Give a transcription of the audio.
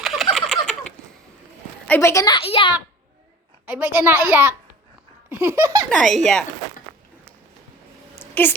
Ay, bay ka naiyak! Ay, bay ka naiyak! Naiyak. Kiss.